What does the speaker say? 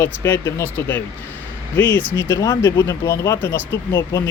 25,99. Виїзд в Нідерланди будемо планувати наступного понеділка.